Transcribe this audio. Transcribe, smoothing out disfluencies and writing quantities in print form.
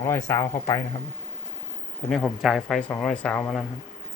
220เข้าไปนะครับ ตอนนี้ผมจ่ายไฟ220มาแล้วนะครับ